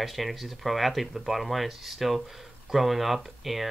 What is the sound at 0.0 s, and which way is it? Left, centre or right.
Speech, centre.